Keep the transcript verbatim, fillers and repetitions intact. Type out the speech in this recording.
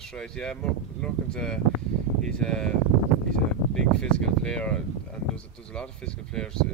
That's right, yeah. Lorcan's a he's a he's a big physical player, and there's there's a lot of physical players.